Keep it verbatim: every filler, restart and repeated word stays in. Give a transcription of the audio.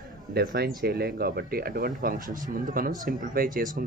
Define చేయలేం కాబట్టి అటువంటి ఫంక్షన్స్ ముందు మనం సింప్లిఫై చేసుకుని.